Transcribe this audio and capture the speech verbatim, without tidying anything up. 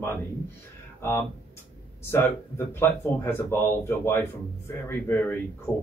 Money. Um, so the platform has evolved away from very, very corporate.